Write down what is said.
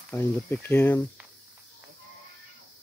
Ainda pequeno.